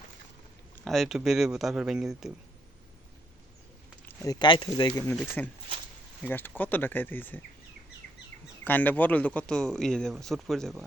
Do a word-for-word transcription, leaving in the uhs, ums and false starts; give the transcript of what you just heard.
আর একটু বেরোবো, তারপর ভেঙে দিতে হবে। এই কাইত হয়ে যায় কেমন দেখছেন, এই গাছটা কতটা কাইত হয়েছে। কানটা বড় হলে তো কত ইয়ে যাবো, চোট পড়ে যাবো।